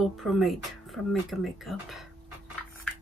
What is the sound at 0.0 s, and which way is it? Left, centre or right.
Speech, centre.